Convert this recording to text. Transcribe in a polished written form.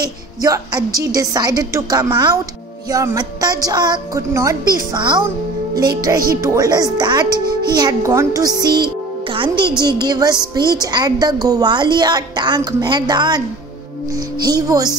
Your Ajji decided to come out. Your Matta could not be found. Later he told us that he had gone to see Gandhiji give a speech at the Gowalia Tank Maidan. He was